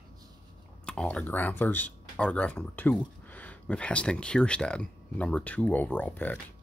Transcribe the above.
Autograph. There's autograph number 2. We have Heston Kjerstad, number 2 overall pick.